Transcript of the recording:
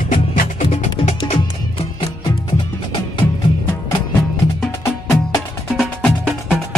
(no speech)